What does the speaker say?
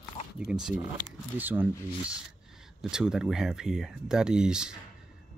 You can see this one is the two that we have here. That is